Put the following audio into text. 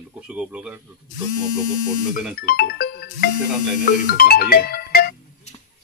कसुगाव block आरो दतमा ब्लकआव हरनो गोनांखौ एसे रानलायनो ओरै हरनो हायो।